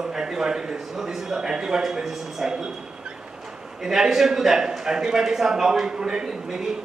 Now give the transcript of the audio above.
Antibiotic resistance. So this is the antibiotic resistance cycle. In addition to that, antibiotics are now included in many